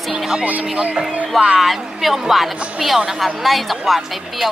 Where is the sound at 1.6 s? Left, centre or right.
Centre.